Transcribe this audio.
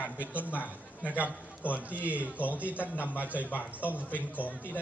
เป็นต้นมานะครับ ก่อนที่ของที่ท่านนำมาใส่บาตรต้องเป็นของที่ได้